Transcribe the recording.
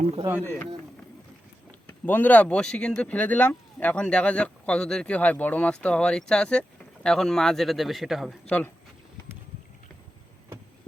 বন্ধুরা বড়শি কিন্তু ফেলে দিলাম, এখন দেখা যাক কতদের কি হয়। বড় মাছ তো হওয়ার ইচ্ছা আছে, এখন মাছ যেটা দেবে সেটা হবে। চলো।